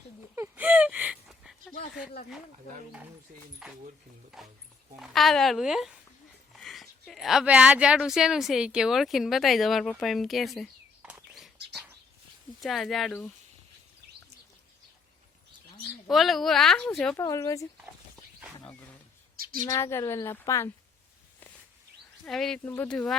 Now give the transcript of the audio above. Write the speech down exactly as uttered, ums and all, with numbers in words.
આ જાડું હે. હવે આ જાડું શેનું છે એ કે ઓળખીને બતાવી દો, મારા પપ્પા એમ કે છે. ચા જાડું ઓલો આ શું છે પપ્પા? ઓલ બાજુ નાગરવેલના પાન. આવી રીતનું બધું.